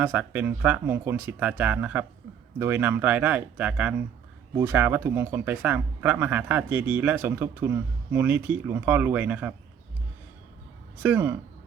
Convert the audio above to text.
ศักดิ์เป็นพระมงคลสิทธาจารย์นะครับ โดยนำรายได้จากการบูชาวัตถุมงคลไปสร้างพระมหาธาตุเจดีย์และสมทบทุนมูลนิธิหลวงพ่อรวยนะครับ ซึ่ง